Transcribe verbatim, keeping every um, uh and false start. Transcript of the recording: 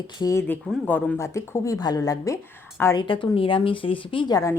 খেয়ে দেখুন গরম ভাতে খুবই ভালো লাগবে। আর এটা তো নিরামিষ রেসিপি, যারা।